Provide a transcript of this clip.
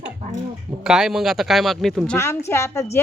काय मग आता काय मागणी तुमची? आमची आता जे.